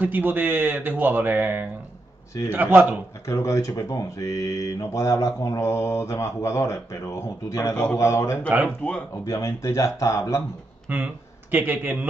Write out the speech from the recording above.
Objetivo de jugadores. Sí, a cuatro. Es que es lo que ha dicho Pepón, si no puedes hablar con los demás jugadores, pero tú tienes dos jugadores, Claro. obviamente ya estás hablando. Que no.